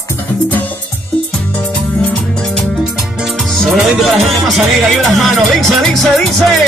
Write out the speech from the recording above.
Solamente para la gente más alegre, arriba las manos, dice, dice, dice.